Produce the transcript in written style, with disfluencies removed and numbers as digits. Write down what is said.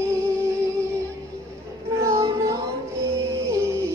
เราน้องพี่